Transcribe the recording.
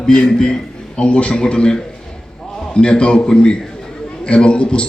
BNP অঙ্গ সংগঠনের নেতা ও কর্মী এবং উপস্থিত।